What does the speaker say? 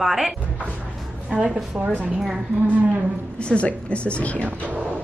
Bought it. I like the floors in here. This is cute.